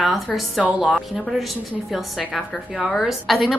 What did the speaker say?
Mouth for so long. Peanut butter just makes me feel sick after a few hours. I think the